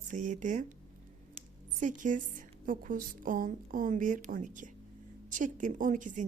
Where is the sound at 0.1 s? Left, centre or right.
Right.